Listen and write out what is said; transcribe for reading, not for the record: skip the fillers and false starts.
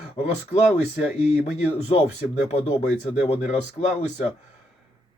Розклалися, і мені зовсім не подобається, де вони розклалися.